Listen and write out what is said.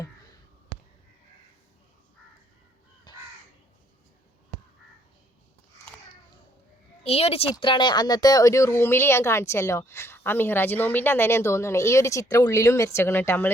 ഈ ഒരു ചിത്രമാണ് അന്നത്തെ ഒരു റൂമിൽ ഞാൻ കാണിച്ചല്ലോ, ആ മിഹ്റാജ് നോമ്പിന്റെ അന്നേ ഞാൻ തോന്നുകയാണ് ഈ ഒരു ചിത്രം ഉള്ളിലും വരച്ചേക്കണം കേട്ടോ. നമ്മൾ.